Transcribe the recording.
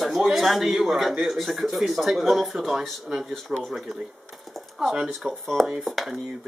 So Andy, you get, Andy, so Felix, take one off your dice, and Andy just rolls regularly. Oh. So Andy's got 5, and you.